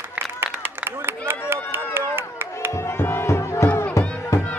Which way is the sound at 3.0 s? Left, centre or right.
Left.